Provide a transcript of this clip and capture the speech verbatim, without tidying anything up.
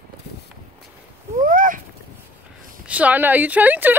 Shauna, are you trying to?